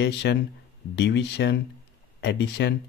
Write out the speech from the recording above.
Division, addition.